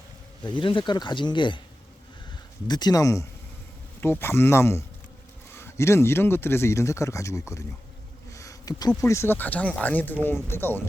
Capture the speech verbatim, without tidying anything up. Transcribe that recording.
이런 색깔을 가진 게 느티나무, 또 밤나무, 이런 이런 것들에서 이런 색깔을 가지고 있거든요. 프로폴리스가 가장 많이 들어온 때가 언제?